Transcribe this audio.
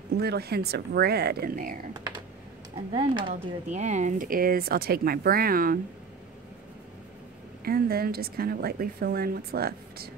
Little hints of red in there. And then what I'll do at the end is I'll take my brown and then just kind of lightly fill in what's left.